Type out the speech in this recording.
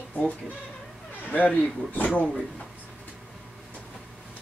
Okay. Very good. Strong way.